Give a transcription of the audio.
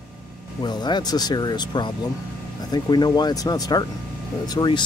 Well, that's a serious problem. I think we know why it's not starting. Let's